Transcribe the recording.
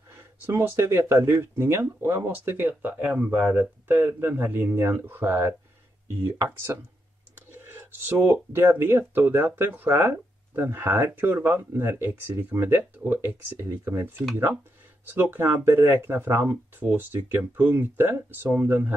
Så måste jag veta lutningen och jag måste veta m-värdet där den här linjen skär y-axeln. Så det jag vet då är att den skär den här kurvan när x är lika med 1 och x är lika med 4. Så då kan jag beräkna fram två stycken punkter som den här.